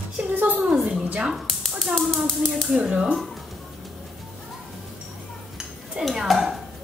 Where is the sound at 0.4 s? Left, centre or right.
Right.